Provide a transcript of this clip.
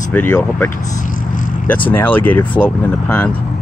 Video. Hope I can. That's an alligator floating in the pond.